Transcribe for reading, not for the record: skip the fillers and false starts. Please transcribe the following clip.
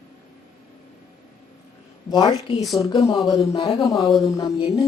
வாழ்க்கை சொர்க்கமாவதும் நரகமாவதும் நம் எண்ண.